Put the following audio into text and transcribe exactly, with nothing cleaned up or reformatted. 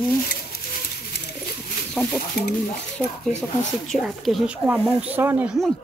Só um pouquinho, né? Só ver se eu consigo tirar, porque a gente com a mão só, né, é ruim.